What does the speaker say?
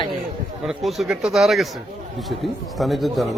মানে কচু ক্ষেতটা তো হারা গেছে। বিষয়টি স্থানীয়দের জানানো।